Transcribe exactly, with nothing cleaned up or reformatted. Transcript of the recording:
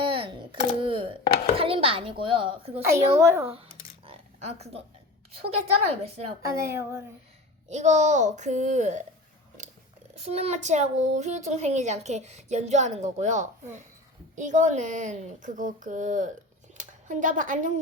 그 살림바 아니고요. 그거 아, 수면 요거요. 아 그거 속에 쩔어요 왜 쓰라고. 아, 네, 요거는. 이거 그 수면 마취하고 후유증 생기지 않게 연주하는 거고요. 네. 이거는 그거 그 환자분 안정.